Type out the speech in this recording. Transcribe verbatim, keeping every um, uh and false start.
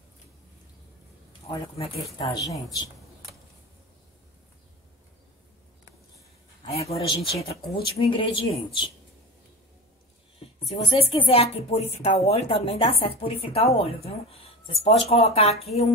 Olha como é que ele tá, gente. Aí agora a gente entra com o último ingrediente. Se vocês quiserem aqui purificar o óleo, também dá certo purificar o óleo, viu? Vocês podem colocar aqui um